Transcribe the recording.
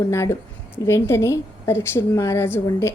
ఉన్నాడు. వెంటనే పరీక్షిత్ మహారాజు ఉండే.